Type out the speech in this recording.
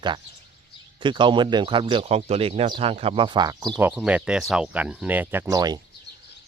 กะ คือเก่าเหมือนเดิมครับเรื่องของตัวเลขแนวทางครับมาฝากคุณพ่อคุณแม่แต่เช้ากันแน่จักหน่อย